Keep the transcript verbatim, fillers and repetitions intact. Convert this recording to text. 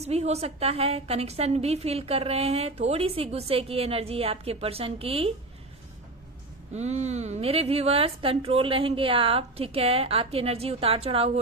भी हो सकता है, कनेक्शन भी फील कर रहे हैं, थोड़ी सी गुस्से की एनर्जी है आपके पर्सन की। हम्म मेरे व्यूअर्स कंट्रोल रहेंगे आप, ठीक है। आपकी एनर्जी उतार चढ़ाव हो।